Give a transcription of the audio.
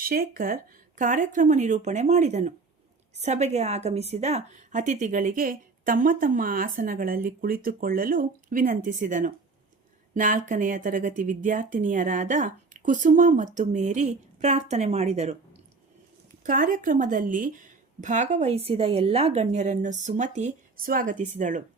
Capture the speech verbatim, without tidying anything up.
ಶೇಖರ್ ಕಾರ್ಯಕ್ರಮ ನಿರೂಪಣೆ ಮಾಡಿದನು. ಸಭೆಗೆ ಆಗಮಿಸಿದ ಅತಿಥಿಗಳಿಗೆ ತಮ್ಮ ತಮ್ಮ ಆಸನಗಳಲ್ಲಿ ಕುಳಿತುಕೊಳ್ಳಲು ವಿನಂತಿಸಿದನು. ನಾಲ್ಕನೆಯ ತರಗತಿ ವಿದ್ಯಾರ್ಥಿನಿಯರಾದ ಕುಸುಮ ಮತ್ತು ಮೇರಿ ಪ್ರಾರ್ಥನೆ ಮಾಡಿದರು. ಕಾರ್ಯಕ್ರಮದಲ್ಲಿ ಭಾಗವಹಿಸಿದ ಎಲ್ಲ ಗಣ್ಯರನ್ನು ಸುಮತಿ ಸ್ವಾಗತಿಸಿದಳು.